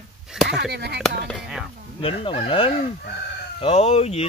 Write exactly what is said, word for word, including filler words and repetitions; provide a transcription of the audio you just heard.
Nãy thôi đem lại hai con. Nín đâu mà nín. Ôi gì.